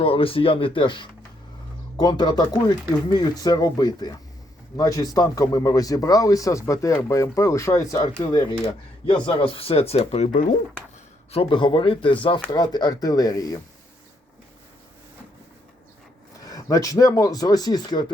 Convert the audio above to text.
Росіяни теж контратакують і вміють це робити. Значить, з танками ми розібралися, з БТР, БМП лишається артилерія. Я зараз все це приберу, щоб говорити за втрати артилерії. Начнемо з російської артилерії.